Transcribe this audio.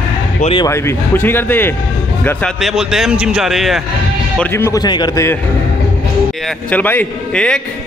और ये भाई भी कुछ नहीं करते, ये घर से आते हैं बोलते हैं हम जिम जा रहे हैं, और जिम में कुछ नहीं करते ये। चल भाई 1।